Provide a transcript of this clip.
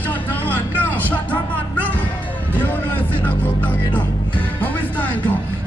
Shut a man, no. Shut a man, no. You know it's in a come down, you know. How we style go?